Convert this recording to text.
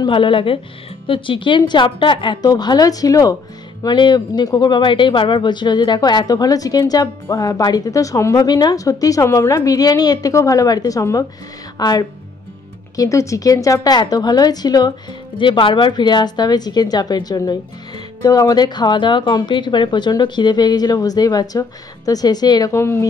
ভালো লাগে। তো চিকেন চাপটা এত ভালো ছিল, মানে কোকোর বাবা এটাই বারবার বলছিল যে দেখো এত ভালো চিকেন চাপ বাড়িতে তো সম্ভবই না, সত্যিই সম্ভব না, বিরিয়ানি এর থেকেও ভালো বাড়িতে সম্ভব, আর কিন্তু চিকেন চাপটা এত ভালোই ছিল যে বারবার ফিরে আসতে হবে চিকেন চাপের জন্যই। তো আমাদের খাওয়া দাওয়া কমপ্লিট, মানে প্রচণ্ড খিদে পেয়ে গেছিলো বুঝতেই পারছো। তো শেষে এরকম।